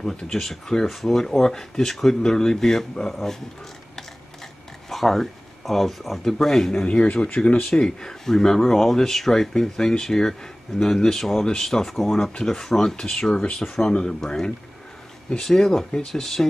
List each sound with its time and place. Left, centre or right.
0.0 s speech: centre
4.8 s speech: centre
6.9 s speech: left
13.6 s speech: centre